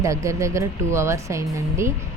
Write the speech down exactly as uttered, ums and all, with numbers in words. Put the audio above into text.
దగ్గర దగ్గర two hours అయిందండి.